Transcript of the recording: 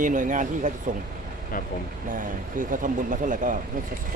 หน่วยงานที่เขาจะส่ง ครับผม นะคือเขาทำบุญมาเท่าไหร่ก็ให้